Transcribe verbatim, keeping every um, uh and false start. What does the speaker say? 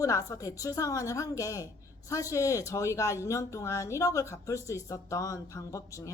나서 대출 상환을 한 게 사실 저희가 이 년 동안 일억을 갚을 수 있었던 방법 중에.